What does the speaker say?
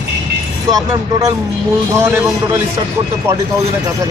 তো আপনার টোটাল মূলধন এবং টোটাল স্টার্ট করতে 40,000-এর কাছাকাছি।